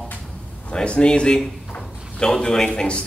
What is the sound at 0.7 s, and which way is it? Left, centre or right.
A man's voice, left.